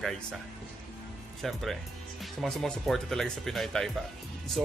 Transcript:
Guys, ah. Siyempre, sa mga sumusuporta talaga sa Pinoy Taipa. So,